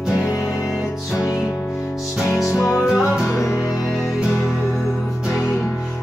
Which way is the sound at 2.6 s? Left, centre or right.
Centre.